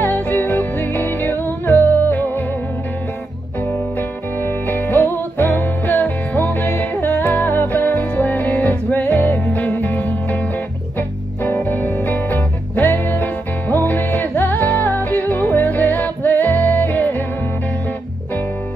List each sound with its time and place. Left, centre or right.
0.0 s music: left
4.4 s music: left